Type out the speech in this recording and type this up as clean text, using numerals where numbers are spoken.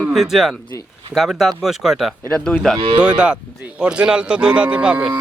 Friesian. জি। গাভীর দাঁত বয়স কয়টা? এটা দুই দাঁত। দুই দাঁত। জি। অরিজিনাল তো দুই দাঁতই পাবে।